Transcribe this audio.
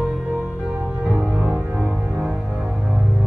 (no speech)